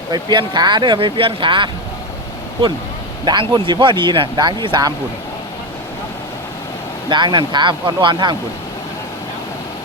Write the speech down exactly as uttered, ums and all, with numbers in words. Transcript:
ไปเปลี่ยนขาเด้อไปเปลี่ยนขา พุ่นด่างพุ่นสิพอดีนะด่างที่สามพุ่น ด่างนั่นขาอ่อนๆทางพุ่น